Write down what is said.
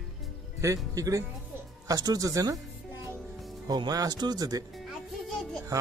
हे इकडे आष्टूरच आहे ना? हो, मग आष्टूरच ते. हा.